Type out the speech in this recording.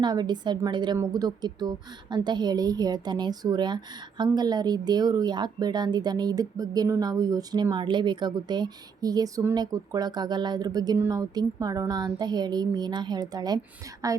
ನಾವೇ ಡಿಸೈಡ್ ಮಾಡಿದರೆ ಮುಗಿದೋಕ್ಕಿತ್ತು ಅಂತ ಹೇಳಿ ಹೇಳ್ತಾನೆ ಸೂರ್ಯ. ಹಾಗಲ್ಲ ರೀ, ದೇವರು ಯಾಕೆ ಬೇಡ ಅಂದಿದ್ದಾನೆ, ಇದಕ್ಕೆ ಬಗ್ಗೆನೂ ನಾವು ಯೋಚನೆ ಮಾಡಲೇಬೇಕಾಗುತ್ತೆ. ಹೀಗೆ ಸುಮ್ಮನೆ ಕೂತ್ಕೊಳ್ಳೋಕ್ಕಾಗಲ್ಲ, ಇದ್ರ ಬಗ್ಗೆನೂ ನಾವು ಥಿಂಕ್ ಮಾಡೋಣ ಅಂತ ಹೇಳಿ ಮೀನಾ ಹೇಳ್ತಾಳೆ. ಆಯಿತು.